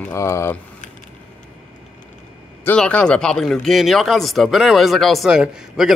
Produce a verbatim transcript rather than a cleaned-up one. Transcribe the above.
Uh, there's all kinds of Papua New Guinea, all kinds of stuff. But anyways, like I was saying, look at